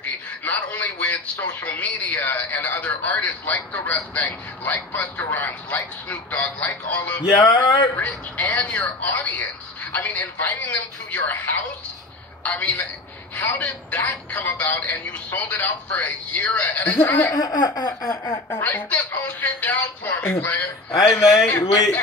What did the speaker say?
Not only with social media and other artists like the Rustang, like Busta Rhymes, like Snoop Dogg, like all of Rich and your audience. I mean, inviting them to your house. I mean, how did that come about? And you sold it out for a year ahead of time? Break this whole shit down for me, player. Hey, man,